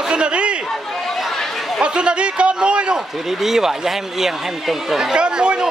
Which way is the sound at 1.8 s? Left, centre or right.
Right.